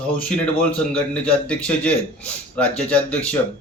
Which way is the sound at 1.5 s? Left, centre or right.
Centre.